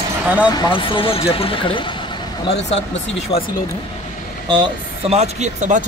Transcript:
थाना मानसरोवर जयपुर में खड़े हमारे साथ मसीह विश्वासी लोग हैं। समाज की एक सभा।